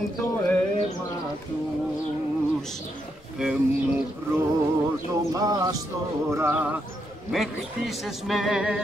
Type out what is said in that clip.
Το αίμα τους. Θεέ μου πρωτομάστορα, με χτίσες με.